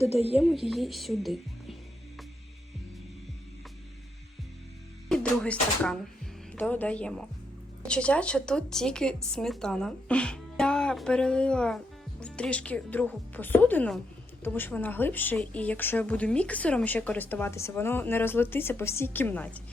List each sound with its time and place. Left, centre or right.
0.0 s a woman's voice: left
0.4 s a woman's voice: centre
5.0 s a woman's voice: centre